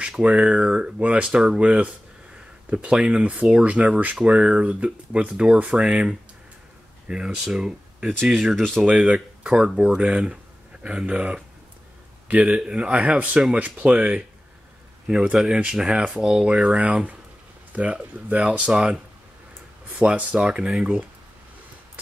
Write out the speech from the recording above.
Square. What I started with, the plane and the floor's never square with the door frame, you know, so it's easier just to lay the cardboard in and get it. And I have so much play, you know, with that inch and a half all the way around the outside, flat stock and angle.